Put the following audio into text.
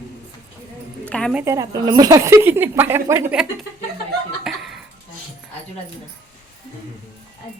काय माहिती यार, आपला नंबर लागते की नाही पाया पडण्यात.